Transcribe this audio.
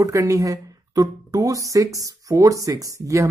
करनी है। तो 2646 ये।